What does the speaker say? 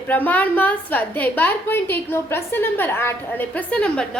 પ્રમાણમાં સ્વાધ્યાય 12.1નો પ્રશ્ન નંબર 8 અને પ્રશ્ન નંબર